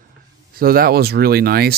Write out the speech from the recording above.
So that was really nice.